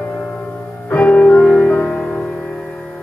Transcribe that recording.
(no speech)